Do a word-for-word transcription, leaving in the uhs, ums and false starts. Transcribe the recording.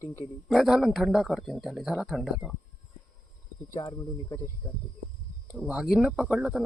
केली. नाही झालं ना, थंडा करते ना त्याला, झाला थंडा तो. चार मिळून एकाच्या शिकार केली. वाघींना पकडलं तर.